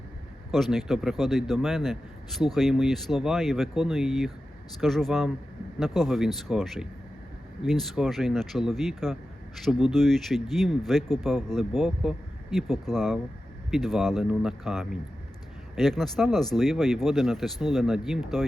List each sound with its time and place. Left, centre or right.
0.5 s a man's voice: centre